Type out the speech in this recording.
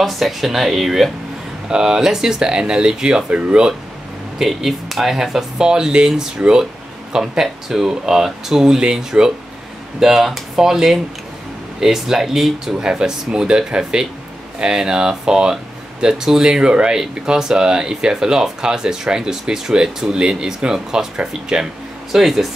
Cross-sectional area. Let's use the analogy of a road. Okay, if I have a 4 lanes road compared to a 2 lanes road, the 4 lane is likely to have a smoother traffic, and for the 2 lane road, right, because if you have a lot of cars that's trying to squeeze through a 2 lane, it's going to cause traffic jam. So it's the